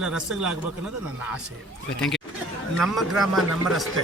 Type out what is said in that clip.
ರಸ್ತೆಗಳಾಗಬೇಕನ್ನೋದು ನನ್ನ ಆಸೆ. ನಮ್ಮ ಗ್ರಾಮ ನಮ್ಮ ರಸ್ತೆ.